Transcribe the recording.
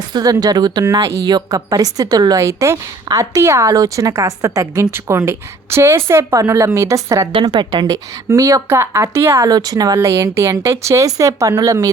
ప్రస్తుతం జరుగుతున్న ఈ యొక్క పరిస్థితుల్లో అయితే అతి ఆలోచన కాస్త తగ్గించుకోండి. చేసే పనుల మీద శ్రద్ధను పెట్టండి. మీ యొక్క అతి ఆలోచన వల్ల ఏంటి అంటే చేసే పనుల మీద.